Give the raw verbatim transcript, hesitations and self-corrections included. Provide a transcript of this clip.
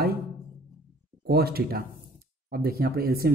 cos theta. अब देखिए यहाँ पर L C M.